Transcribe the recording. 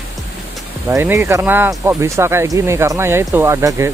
Nah ini karena kok bisa kayak gini, karena ya itu ada